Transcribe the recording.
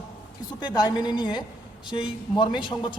কিছুতে দায় মেনে নিয়ে সেই মর্মেই সংবাদ।